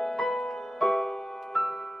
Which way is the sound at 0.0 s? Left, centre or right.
Centre.